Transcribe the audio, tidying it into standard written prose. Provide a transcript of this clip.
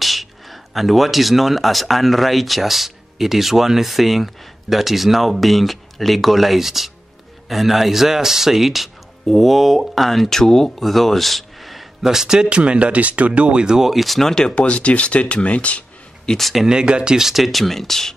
And what is known as unrighteous, it is one thing that is now being legalized. And Isaiah said, woe unto those. The statement that is to do with woe, it's not a positive statement, it's a negative statement.